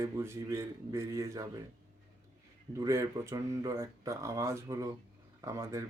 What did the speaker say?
বুঝি বেরিয়ে যাবে। দূরে প্রচণ্ড একটা আওয়াজ হলো। আমাদের।